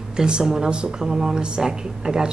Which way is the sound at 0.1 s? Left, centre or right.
Centre.